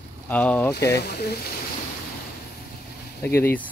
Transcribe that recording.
Oh, okay. Look at these.